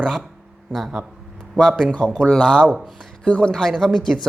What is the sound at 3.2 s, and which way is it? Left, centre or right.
Speech, left.